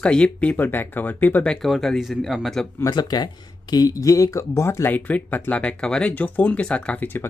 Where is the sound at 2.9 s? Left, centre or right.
Left.